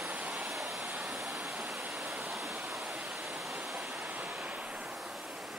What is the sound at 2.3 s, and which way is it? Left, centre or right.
Waterfall, centre.